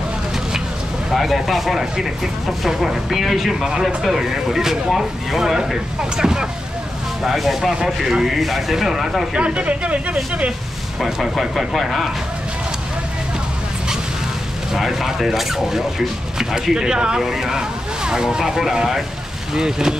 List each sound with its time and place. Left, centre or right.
1.1 s speech: centre
9.4 s speech: right
11.0 s speech: centre
14.7 s speech: centre